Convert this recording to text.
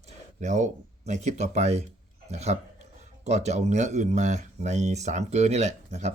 แล้วในคลิปต่อไปนะครับ ก็จะเอาเนื้ออื่นมาใน3เกลอนี่แหละนะครับ